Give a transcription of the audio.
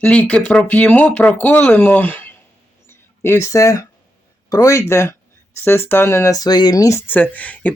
Ліки проп'ємо, проколимо, і все пройде, все стане на своє місце. І